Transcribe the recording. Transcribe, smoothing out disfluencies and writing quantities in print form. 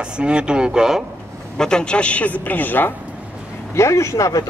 Niedługo, bo ten czas się zbliża. Ja już nawet